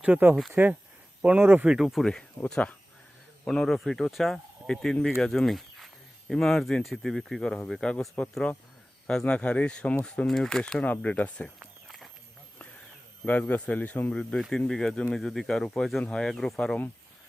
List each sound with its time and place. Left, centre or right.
0.5 s speech: right
1.6 s speech: centre
2.4 s speech: left
3.4 s speech: centre
9.0 s speech: centre
10.2 s speech: centre
10.8 s speech: left
11.9 s walk: centre
13.2 s speech: left
14.1 s speech: centre